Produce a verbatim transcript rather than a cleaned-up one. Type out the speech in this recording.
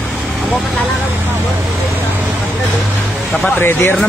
Dapat ready na.